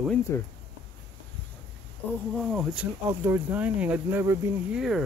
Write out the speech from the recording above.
Winter. Oh wow, it's an outdoor dining. I've never been here.